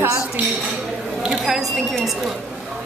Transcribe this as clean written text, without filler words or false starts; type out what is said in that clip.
Your parents think you're in school.